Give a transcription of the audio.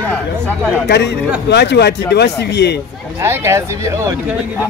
Kati lwaki watidde wasibye?